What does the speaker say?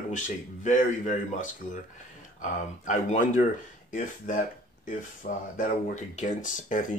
Shape, very, very muscular. I wonder if that'll work against Anthony.